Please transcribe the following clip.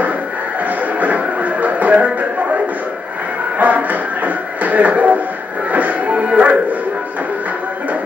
There you go.